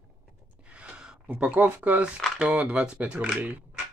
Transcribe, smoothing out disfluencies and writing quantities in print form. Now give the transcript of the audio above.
Упаковка 125 рублей.